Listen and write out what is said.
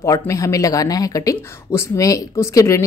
Pot में हमें लगाना है कटिंग, उसमें उसके ड्रेनेज।